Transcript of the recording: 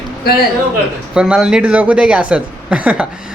कळेल. पण मला नीट जगू दे की असंच.